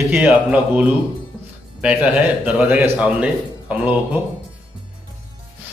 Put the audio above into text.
देखिए अपना गोलू बैठा है दरवाजा के सामने हम लोगों को।